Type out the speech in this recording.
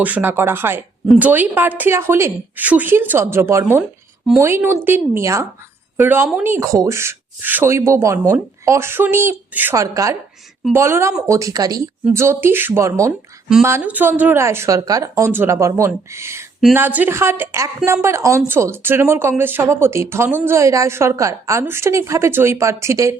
ঘোষণা করা হয়। জয়ী প্রার্থীরা হলেন সুশীল চন্দ্র বর্মন, মঈনুদ্দিন মিয়া, রমণী ঘোষ, শৈব বর্মন, অশ্বনী সরকার, বলরাম অধিকারী, জ্যোতিষ বর্মন, মানুচন্দ্র রায় সরকার, অঞ্জনা বর্মন। নাজিরহাট ১ নম্বর অঞ্চল তৃণমূল কংগ্রেস সভাপতি ধনঞ্জয় রায় সরকার আনুষ্ঠানিকভাবে জয়ী প্রার্থীদের।